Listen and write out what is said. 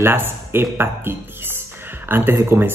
Las hepatitis. Antes de comenzar